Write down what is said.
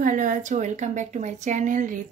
ভালো আছো। Welcome back to my channel.